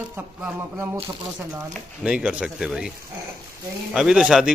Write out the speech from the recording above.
हम अपना मुंह थप्पड़ों से लाल नहीं कर सकते भाई, अभी तो शादी।